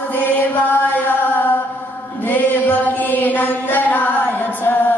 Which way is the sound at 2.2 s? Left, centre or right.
Left.